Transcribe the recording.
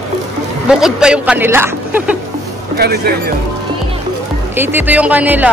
Bukod pa yung kanila. Magkano sa inyo? 82 yung kanila.